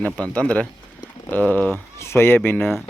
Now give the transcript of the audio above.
ಏನಪ್ಪ ಅಂತಂದ್ರೆ ಸೋಯಾಬೀನ್.